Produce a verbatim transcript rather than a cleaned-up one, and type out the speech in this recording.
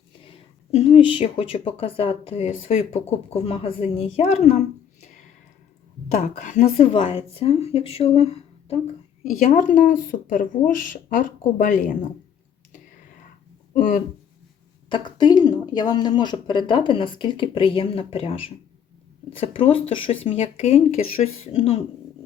Ну і ще хочу показати свою покупку в магазині Ярна. Так, називається, якщо ви так, Ярна Superwash Arcobaleno. Тактильно я вам не можу передати, наскільки приємна пряжа. Це просто щось м'якеньке, щось, ну,